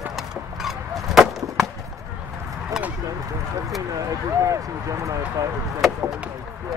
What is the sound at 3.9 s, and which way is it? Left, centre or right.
Speech, right.